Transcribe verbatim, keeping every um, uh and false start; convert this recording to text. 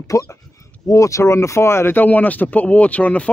Put water on the fire. They don't want us to put water on the fire.